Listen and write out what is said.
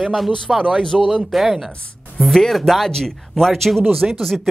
Nos faróis ou lanternas. Verdade! No artigo 203